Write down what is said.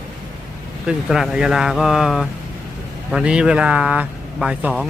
ขึ้นตลาดอายาลาก็ ตอนนี้เวลาบ่าย 2